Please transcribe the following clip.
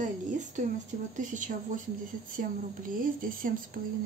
Лист, стоимость его 1087 рублей. Здесь 7,5.